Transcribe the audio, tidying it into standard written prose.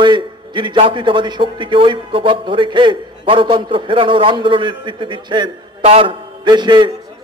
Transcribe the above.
যিনি জাতীয়তাবাদী শক্তিকে ঐক্যবদ্ধ রেখে গণতন্ত্র ফেরানোর আন্দোলনের নেতৃত্ব দিচ্ছেন, তার দেশে।